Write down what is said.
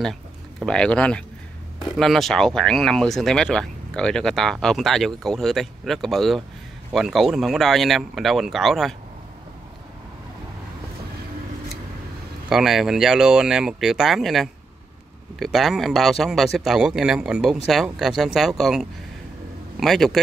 Nè, cái bệ của nó nè, nó sổ khoảng 50 cm rồi bạn, cội rất là to. Ôm tay vô cái củ thử đi, rất là bự. Hoành củ thì mình không có đo nha anh em, mình đo hoành cổ thôi. Con này mình giao lưu anh em 1,8 triệu nha anh em. 1,8 triệu em bao sống bao ship toàn quốc nha anh em. Hoành 46, cao 66, con mấy chục ký.